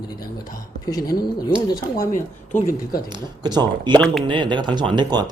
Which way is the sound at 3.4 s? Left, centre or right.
Centre.